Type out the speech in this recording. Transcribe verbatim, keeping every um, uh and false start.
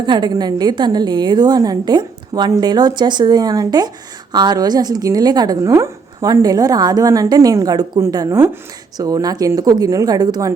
కడగనండి. తను లేదు అని అంటే వన్ డేలో వచ్చేస్తుంది అని అంటే ఆ రోజు అసలు గిన్నెలే కడగను. వన్ డేలో రాదు అని అంటే నేను కడుక్కుంటాను. సో నాకు ఎందుకో గిన్నెలు కడుగుతూ అంటే.